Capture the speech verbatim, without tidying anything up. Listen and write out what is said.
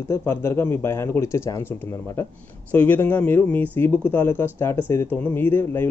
ఫర్దర్గా me by hand కూడా ఇచ్చే ఛాన్స్ ఉంటుందన్నమాట. సో ఈ విధంగా మీరు మీ సీ బుక్ తాలూకా స్టేటస్ ఏదైతే ఉందో మీరే లైవ్.